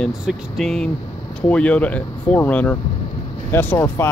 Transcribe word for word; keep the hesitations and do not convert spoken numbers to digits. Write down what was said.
sixteen Toyota four runner S R five.